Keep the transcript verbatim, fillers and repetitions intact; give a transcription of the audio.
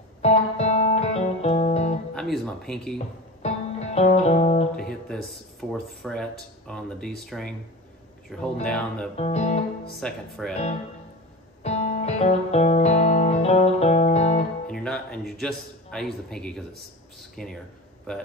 I'm using my pinky to hit this fourth fret on the D string. You're holding down the second fret. And you're not, and you just, I use the pinky because it's skinnier, but